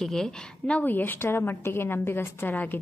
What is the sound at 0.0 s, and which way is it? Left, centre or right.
Speech, centre.